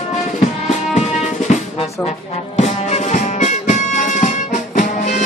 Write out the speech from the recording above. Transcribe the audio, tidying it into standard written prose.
Coração.